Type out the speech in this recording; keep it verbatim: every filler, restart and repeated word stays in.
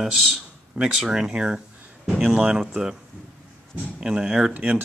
This mixer in here in line with the in the air.